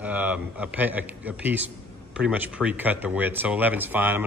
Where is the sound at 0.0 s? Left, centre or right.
Centre.